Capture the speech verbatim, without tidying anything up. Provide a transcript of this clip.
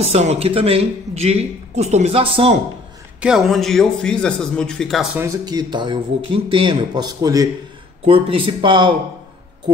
Seção aqui também de customização, que é onde eu fiz essas modificações aqui, tá? Eu vou aqui em tema, eu posso escolher cor principal,